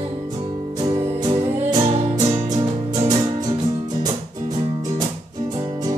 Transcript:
(no speech)